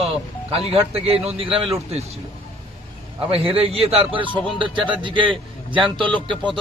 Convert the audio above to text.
কালীঘাট থেকে নন্দীগ্রামে লড়তে এসেছিল, আবার হেরে গিয়ে তারপরে শোভনদেব চ্যাটার্জিকে জ্যান্ত লোককে।